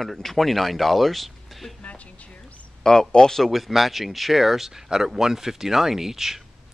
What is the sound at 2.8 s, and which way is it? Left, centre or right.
Speech, centre.